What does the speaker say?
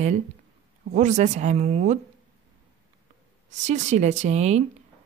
غرزة عمود، سلسلتين.